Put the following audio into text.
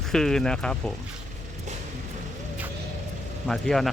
คืนนะครับผม มาเที่ยวนะ